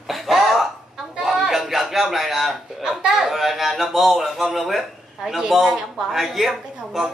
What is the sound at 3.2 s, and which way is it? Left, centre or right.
A man's voice, centre.